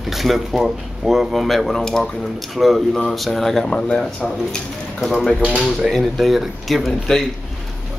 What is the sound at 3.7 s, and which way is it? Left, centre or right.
Speech, centre.